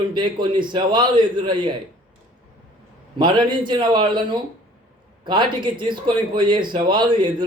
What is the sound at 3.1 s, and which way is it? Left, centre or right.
A man's voice, centre.